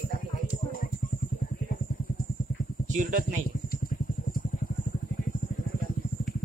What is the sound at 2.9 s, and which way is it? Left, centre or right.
Speech, right.